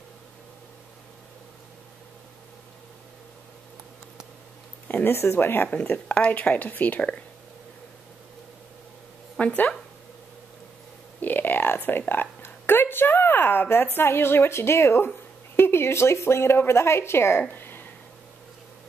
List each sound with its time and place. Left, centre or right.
4.8 s a woman's voice: left
5.7 s speech: left
9.4 s speech: centre
11.1 s a sound: left
12.1 s a woman's voice: left
17.4 s a sound: left